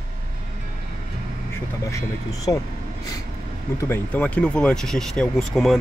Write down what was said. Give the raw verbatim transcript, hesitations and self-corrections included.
Deixa eu estar baixando aqui o som. Muito bem, então aqui no volante a gente tem alguns comandos.